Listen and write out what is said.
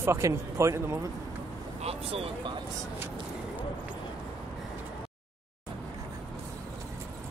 Fucking point at the moment. Absolute bats.